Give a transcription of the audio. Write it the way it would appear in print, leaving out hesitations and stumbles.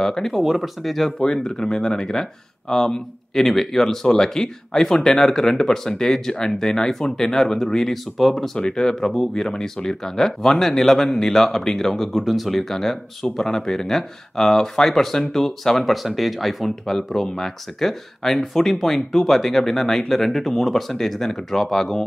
கண்டிப்பாக 1% போயிருந்துருக்கணுமே தான் நினைக்கிறேன். Anyway, you are so lucky. iPhone XRக்கு 2% and then iPhone XR வந்து ரியலி சூப்பர்ப்னு சொல்லிட்டு பிரபு வீரமணி சொல்லியிருக்காங்க. வண்ண நிலவன் நிலா அப்படிங்கிறவங்க குட்னு சொல்லியிருக்காங்க. சூப்பரான பேருங்க. 5% to 7% iPhone 12 Pro மேக்ஸுக்கு. And 14.2 பார்த்தீங்க அப்படின்னா நைட்டில் 2 to 3% தான் எனக்கு ட்ராப் ஆகும்.